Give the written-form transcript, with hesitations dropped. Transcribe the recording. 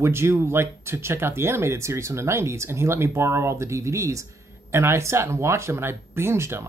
Would you like to check out the animated series from the 90s? And he let me borrow all the DVDs. And I sat and watched them, and I binged them.